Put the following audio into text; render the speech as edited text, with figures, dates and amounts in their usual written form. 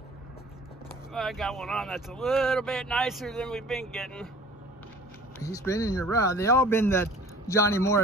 I got one on that's a little bit nicer than we've been getting. He's been in your rod. They all been that Johnny Moore.